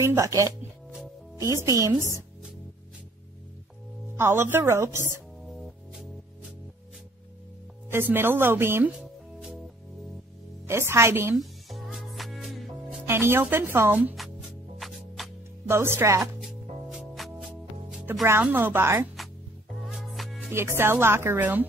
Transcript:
Green bucket, these beams, all of the ropes, this middle low beam, this high beam, any open foam, low strap, the brown low bar, the Xcel locker room,